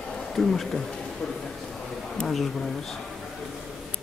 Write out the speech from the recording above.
Tuimasca. Mais as bragas.